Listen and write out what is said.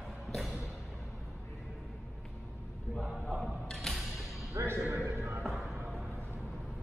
Very similar to.